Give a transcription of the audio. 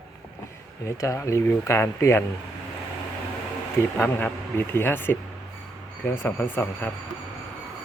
วันนี้จะรีวิวการเปลี่ยน ฟรีปั๊มครับ BT 50เครื่อง2002ครับ